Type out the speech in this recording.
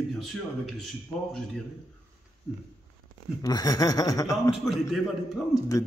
Bien sûr, avec le support, je dirais, des plantes, ou les dévas des plantes.